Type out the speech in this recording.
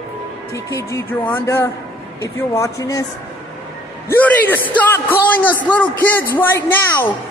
TKG Drewonda, if you're watching this, you need to stop calling us little kids right now.